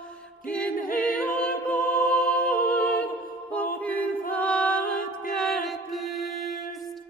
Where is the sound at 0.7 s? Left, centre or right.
Left.